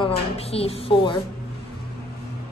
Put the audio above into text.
On P4.